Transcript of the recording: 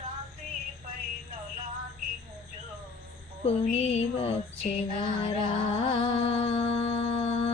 పుని వచ్చినారా.